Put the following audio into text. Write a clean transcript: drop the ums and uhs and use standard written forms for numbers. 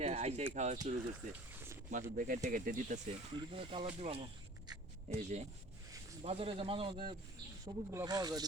আইসাই খাওয়া শুরু করছে, মাসুদ ভাই কেটে কেটে দিতেছে। ভিতরে কালার দিয়ে ভালো। এই যে বাজারে যে মাঝে মাঝে সবুজ গুলা পাওয়া যায়।